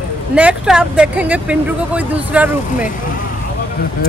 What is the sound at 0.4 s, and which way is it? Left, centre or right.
Speech, centre.